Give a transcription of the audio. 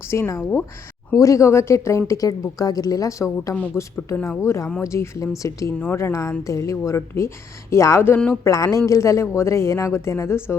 ನಾವು ಊರಿಗೆ ಹೋಗೋಕ್ಕೆ train ticket book ಆಗಿರಲಿಲ್ಲ. ಸೊ ಊಟ ಮುಗಿಸ್ಬಿಟ್ಟು ನಾವು ರಾಮೋಜಿ ಫಿಲ್ಮ್ ಸಿಟಿ ನೋಡೋಣ ಅಂತೇಳಿ ಹೊರಟ್ವಿ. ಯಾವುದನ್ನು ಪ್ಲ್ಯಾನಿಂಗ್ ಇಲ್ದಲೇ ಹೋದರೆ ಏನಾಗುತ್ತೆ ಅನ್ನೋದು. ಸೊ.